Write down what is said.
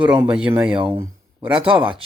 Którą będziemy ją ratować.